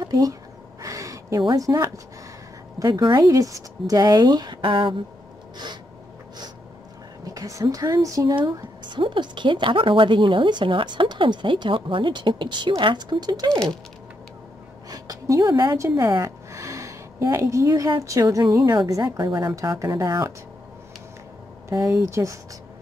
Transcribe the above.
Happy. It was not the greatest day, because sometimes, you know, some of those kids, I don't know whether you know this or not, sometimes they don't want to do what you ask them to do. Can you imagine that? Yeah, if you have children, you know exactly what I'm talking about. They just